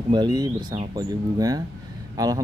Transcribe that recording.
Kembali bersama Pojok Bunga.